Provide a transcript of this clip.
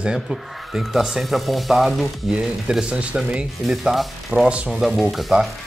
Exemplo, tem que estar sempre apontado e é interessante também ele tá próximo da boca, tá?